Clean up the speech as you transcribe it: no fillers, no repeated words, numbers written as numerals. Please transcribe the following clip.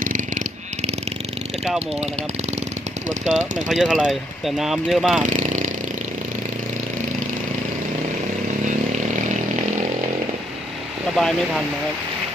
จะ9 โมงแล้วนะครับ รถก็ไม่ค่อยเยอะเท่าไหร่แต่น้ำเยอะมาก ระบายไม่ทันนะครับ